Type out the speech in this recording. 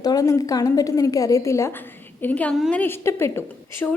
എത്രത്തോളം നിങ്ങൾക്ക് കാണാൻ പറ്റുമെന്ന് എനിക്കറിയത്തില്ല. എനിക്ക് അങ്ങനെ ഇഷ്ടപ്പെട്ടു. ഷോർട്ട്.